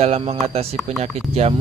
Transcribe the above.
Dalam mengatasi penyakit jamur.